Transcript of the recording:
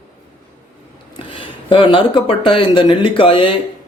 நறுக்கப்பட்ட இந்த நெல்லிக்காயை